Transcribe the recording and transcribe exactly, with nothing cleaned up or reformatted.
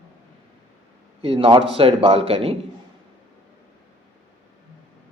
ఇది north side balcony.